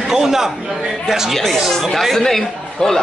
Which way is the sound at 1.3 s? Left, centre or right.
Centre.